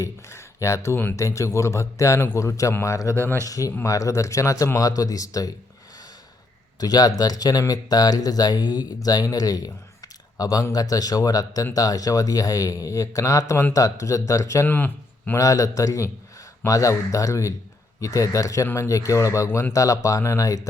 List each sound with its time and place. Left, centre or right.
0.0 s a sound: left
1.1 s a man's voice: left
6.7 s a man's voice: left
14.7 s speech: left
15.4 s a man's voice: left
19.5 s speech: left
19.7 s speech: left